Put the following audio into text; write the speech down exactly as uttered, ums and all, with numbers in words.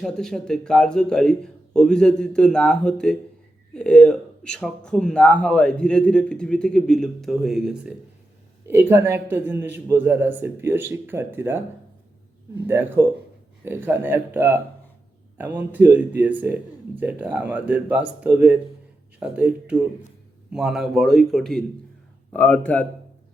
সাথে সাথে কার্যকারী অভিযোজিত না হতে সক্ষম না হওয়ায় ধীরে ধীরে পৃথিবী থেকে বিলুপ্ত হয়ে গেছে। এখানে একটা জিনিস বোঝার আছে প্রিয় শিক্ষার্থীরা, দেখো এখানে একটা এমন থিওরি দিয়েছে যেটা আমাদের বাস্তবের সাথে একটু মানা বড়ই কঠিন। অর্থাৎ।